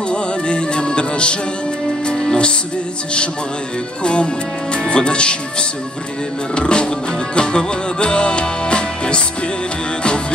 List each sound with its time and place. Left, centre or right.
0.1 s music: left
4.0 s music: left
4.7 s speech: left
6.5 s music: left